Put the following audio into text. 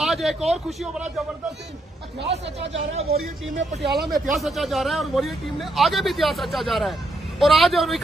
आज एक और खुशी और बड़ा जबरदस्त दिन इतिहास रचा जा रहा है। वॉरियर टीम में पटियाला में इतिहास रचा जा रहा है और वॉरियर टीम ने आगे भी इतिहास रचा जा रहा है। और आज और एक।